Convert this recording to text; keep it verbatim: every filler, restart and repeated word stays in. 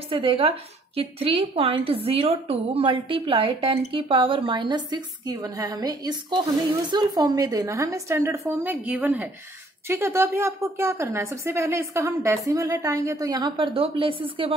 से देगा कि three point zero two multiply ten की power minus six given है हमें। इसको हमें यूजुअल फॉर्म में देना है, हमें स्टैंडर्ड फॉर्म में गिवन है, ठीक है। तो अभी आपको क्या करना है, सबसे पहले इसका हम डेसिमल हटाएंगे, तो यहाँ पर दो प्लेसेस के बाद।